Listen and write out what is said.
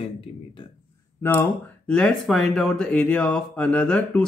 Centimeter. Now let's find out the area of another 2